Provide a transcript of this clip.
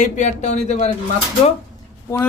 এই পেয়ারটাও নিতে পারেন মাত্র 15।